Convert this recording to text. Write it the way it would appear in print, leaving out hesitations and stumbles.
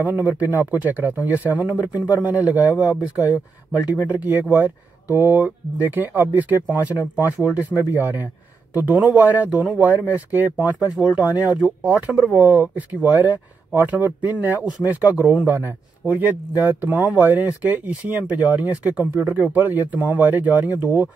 Number pin आपको check कराता हूँ। ये 7 नंबर पिन पर मैंने लगाया हुआ है अब इसका मल्टीमीटर की एक वायर, तो देखें अब इसके 5 वोल्ट इसमें भी आ रहे हैं। तो दोनों वायर हैं, दोनों वायर में इसके 5-5 वोल्ट आने हैं। और जो 8 नंबर इसकी वायर है, 8 नंबर पिन है, उसमें इसका ग्राउंड आना है। और ये तमाम वायरें इसके ECM पे जा रही हैं, इसके कंप्यूटर के ऊपर ये तमाम वायरें जा रही हैं। दो